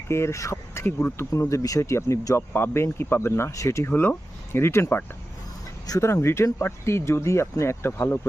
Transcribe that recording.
সবথেকে গুরুত্বপূর্ণ যে বিষয়টি, আপনি জব পাবেন কি পাবেন না, সেটি হলো রিটেন পার্ট। সুতরাং রিটেন পার্টটি যদি আপনি একটা ভালো